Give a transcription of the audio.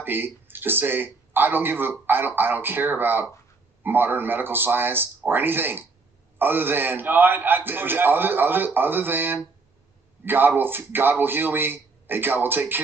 To say I don't care about modern medical science or anything other than No, other than God will heal me and God will take care.